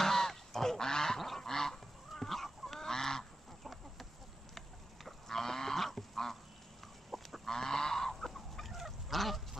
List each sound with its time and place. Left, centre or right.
0.0 s goose: centre
1.2 s goose: centre
1.5 s goose: centre
2.2 s chicken: centre
2.8 s goose: centre
3.6 s chicken: centre
4.6 s livestock: centre
7.1 s goose: centre
7.4 s goose: centre